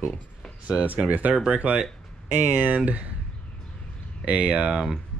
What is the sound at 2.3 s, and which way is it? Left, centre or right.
Speech, right.